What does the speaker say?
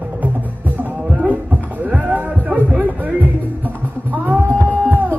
เอาละ และแล้วเจ้าสิงห์ อ้าว